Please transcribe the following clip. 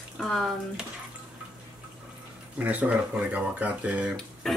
I mean, I still gotta put like aguacate.